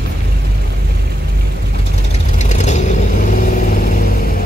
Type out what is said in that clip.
(no speech)